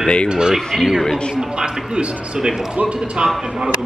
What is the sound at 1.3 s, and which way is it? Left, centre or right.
Speech, right.